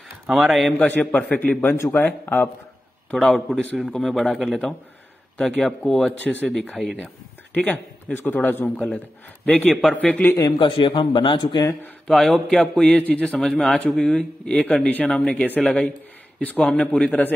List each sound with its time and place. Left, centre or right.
0.3 s a man's voice: centre
0.7 s a man's voice: left
3.1 s a man's voice: centre
5.7 s speech: centre
7.5 s a man's voice: left
8.7 s a man's voice: centre
9.9 s a man's voice: left
10.4 s speech: left
12.1 s speech: centre
13.4 s a man's voice: centre